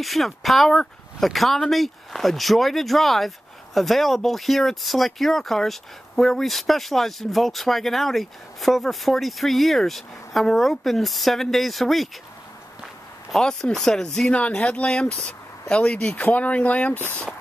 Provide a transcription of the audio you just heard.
Of power, economy, a joy to drive, available here at Select Eurokars, where we've specialized in Volkswagen Audi for over 43 years, and we're open 7 days a week. Awesome set of xenon headlamps, LED cornering lamps.